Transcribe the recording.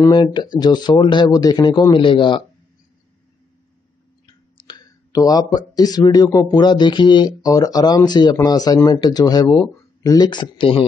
जो सोल्ड है वो देखने को मिलेगा। तो आप इस वीडियो को पूरा देखिए और आराम से अपना असाइनमेंट जो है वो लिख सकते हैं।